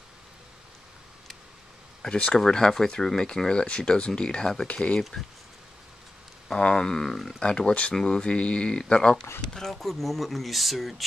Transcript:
I discovered halfway through making her that she does indeed have a cape. I had to watch the movie. That awkward moment when you search.